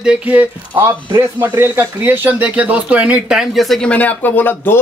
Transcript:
देखिए आप dress material का क्रिएशन देखिए दोस्तों, एनी टाइम जैसे कि मैंने आपको बोला 2